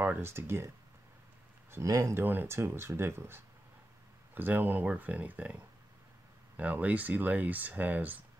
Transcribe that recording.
Hardest to get. It's men doing it too. It's ridiculous. Because they don't want to work for anything. Now, Lacy Lace has